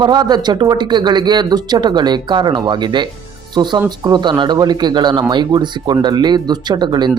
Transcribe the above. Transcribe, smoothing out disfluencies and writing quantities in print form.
ಅಪರಾಧ ಚಟುವಟಿಕೆಗಳಿಗೆ ದುಶ್ಚಟಗಳೇ ಕಾರಣವಾಗಿದೆ. ಸುಸಂಸ್ಕೃತ ನಡವಳಿಕೆಗಳನ್ನು ಮೈಗೂಡಿಸಿಕೊಂಡಲ್ಲಿ ದುಶ್ಚಟಗಳಿಂದ.